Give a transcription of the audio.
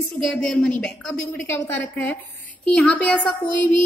To get their money back. अब देखो बेटा क्या बता रखा है कि यहाँ पे ऐसा कोई भी।